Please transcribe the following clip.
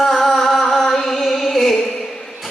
าย